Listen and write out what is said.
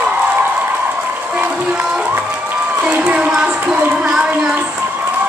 Thank you all. Thank you, Mask for having us.